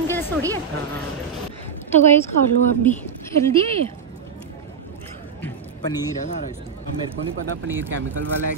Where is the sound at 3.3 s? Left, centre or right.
Centre.